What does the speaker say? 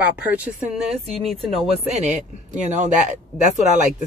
About purchasing this, you need to know what's in it. You know, that's what I like to